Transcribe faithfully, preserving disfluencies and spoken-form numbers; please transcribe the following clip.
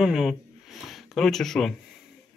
Его. Короче, что?